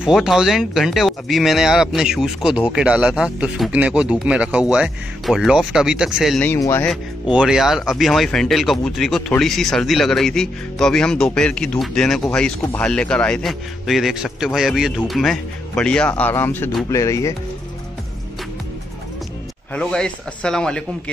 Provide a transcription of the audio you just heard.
4000 घंटे। अभी मैंने यार अपने शूज़ को धो के डाला था तो सूखने को धूप में रखा हुआ है और लॉफ्ट अभी तक सेल नहीं हुआ है। और यार अभी हमारी फैंटेल कबूतरी को थोड़ी सी सर्दी लग रही थी तो अभी हम दोपहर की धूप देने को भाई इसको बाहर लेकर आए थे। तो ये देख सकते हो भाई अभी ये धूप में बढ़िया आराम से धूप ले रही है। हेलो गाइस, अस्सलाम वालेकुम।